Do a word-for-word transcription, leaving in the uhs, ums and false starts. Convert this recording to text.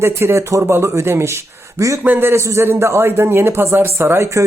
Tire, Torbalı, Ödemiş. Büyük Menderes üzerinde Aydın, Yenipazar, Sarayköy.